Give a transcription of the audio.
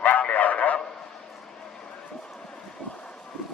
วางแล้วนะครับ